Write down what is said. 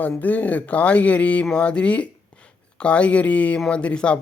வந்து காய்கறி மாதிரி.